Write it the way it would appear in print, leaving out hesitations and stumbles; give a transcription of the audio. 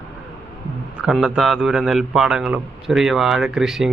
കണ്ണെത്താ ദൂരെ നെൽപ്പാടങ്ങളും ചെറിയ വാഴക്കൃഷിയും.